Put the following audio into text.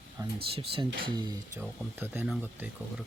한 10cm 조금 더 되는 것도 있고.